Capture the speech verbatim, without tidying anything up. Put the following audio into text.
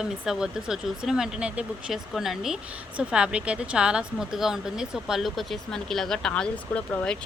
Miss అవ్వద్దు. So చూసిన వెంటనే అయితే బుక్ చేసుకోనండి. సో ఫ్యాబ్రిక్ అయితే చాలా స్మూత్గా ఉంటుంది. సో పళ్ళుకి వచ్చేసి మనకి ఇలాగా టాజిల్స్ కూడా ప్రొవైడ్.